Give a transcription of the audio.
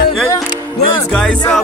Hey, we guys.